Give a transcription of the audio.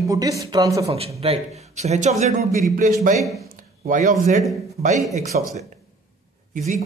Input is transfer function, right? So h of z would be replaced by y of z by x of z is equal.